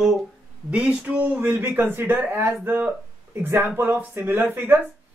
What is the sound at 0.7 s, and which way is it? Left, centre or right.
Speech, centre.